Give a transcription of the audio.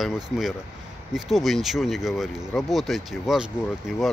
Мэра, никто бы ничего не говорил. Работайте, ваш город, не ваш.